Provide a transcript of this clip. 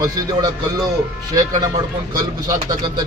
ಮಸೀದಿ ಒಳಗೆ ಕಲ್ಲು ಶೇಖರಣೆ ಮಾಡ್ಕೊಂಡು ಕಲ್ಲು ಬಿಸಾಕ್ತಕ್ಕಂಥ.